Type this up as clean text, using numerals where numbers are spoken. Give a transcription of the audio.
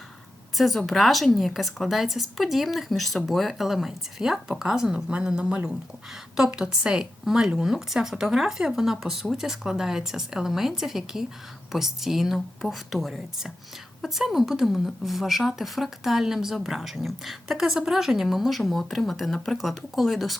Це зображення, яке складається з подібних між собою елементів, як показано в мене на малюнку. Тобто цей малюнок, ця фотографія, вона по суті складається з елементів, які постійно повторюються. Оце ми будемо вважати фрактальним зображенням. Таке зображення ми можемо отримати, наприклад, у калейдоскопі.